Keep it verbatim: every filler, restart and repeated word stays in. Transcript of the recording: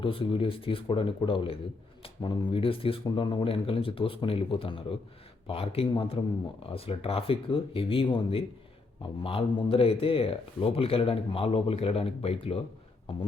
Photos videos తీసుకోవడానికి కూడా అవ్వలేదు. మనం వీడియోస్ తీసుకుంటున్నా కూడా వెనకాల నుంచి తోసుకొని వెళ్ళిపోతున్నారు. పార్కింగ్ మాత్రం అసలు ట్రాఫిక్ హెవీగా ఉంది. మాల్ ముందర అయితే లోపలికి వెళ్ళడానికి, మాల్ లోపలికి వెళ్ళడానికి బైక్లో. ఆ.